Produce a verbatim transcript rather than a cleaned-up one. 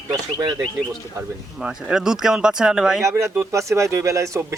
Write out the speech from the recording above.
দর্শক ভাইরা দেখলেই বুঝতে পারবেন। মাশাআল্লাহ, এটা দুধ কেমন পাচ্ছেন আপনি ভাই? গাভীরা দুধ পাচ্ছে ভাই দুই বেলায় চব্বিশ।